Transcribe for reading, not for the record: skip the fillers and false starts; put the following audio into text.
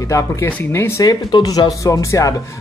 Tá? Porque assim, nem sempre todos os jogos são anunciados.